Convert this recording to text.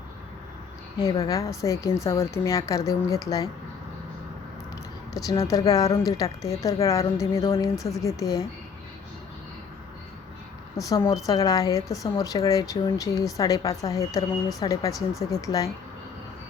हे बघा, असं 1 इंचावरती मी आकार देऊन घेतला आहे. त्याच्यानंतर गळा रुंदी टाकते. तर गळा रुंदी मी 2 इंचच घेते आहे. समोरचा गळा आहे तर समोरच्या गळ्याची उंची ही 5.5 आहे, तर मग मी 5.5 इंच घेतला आहे.